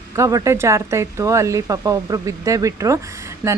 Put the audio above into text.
ಸಿಕ್ಕಾಪಟ್ಟೆ ಜಾರ್ತಾ ಇತ್ತು. ಅಲ್ಲಿ ಪಾಪ ಒಬ್ಬರು ಬಿದ್ದೇ ಬಿಟ್ಟರು.